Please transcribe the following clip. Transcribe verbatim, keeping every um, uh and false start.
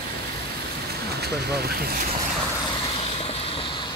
А, бабушки.